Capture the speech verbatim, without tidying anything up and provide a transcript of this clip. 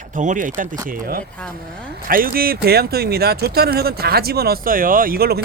덩어리가 있다는 뜻이에요. 네, 다음은 다육이 배양토입니다. 좋다는 흙은 다 집어넣었어요. 이걸로 그냥.